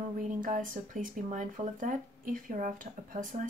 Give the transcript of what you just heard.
Reading, guys, so please be mindful of that. If you're after a personalized